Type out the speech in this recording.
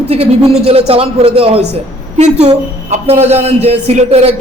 থেকে বিভিন্ন জেলায় চালান করে দেওয়া হয়েছে। কিন্তু আপনারা জানেন যে সিলেটের এক